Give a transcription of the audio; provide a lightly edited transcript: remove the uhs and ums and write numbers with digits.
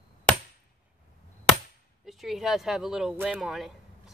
This tree does have a little limb on it.